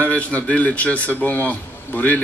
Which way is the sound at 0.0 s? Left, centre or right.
Centre.